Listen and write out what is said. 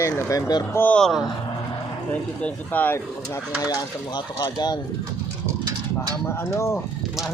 November 4, 2025. Huwag natin hayaan sa mukha-tuka dyan. Baka maano.